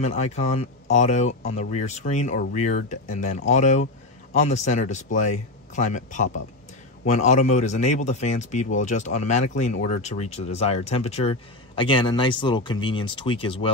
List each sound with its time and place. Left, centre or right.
0.0 s a man's voice: left